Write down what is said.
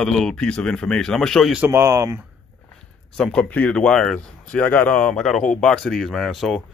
Another little piece of information. I'm gonna show you some completed wires. See, I got a whole box of these, man. So.